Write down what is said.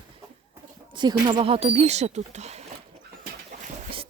Цих набагато більше тут. Ось.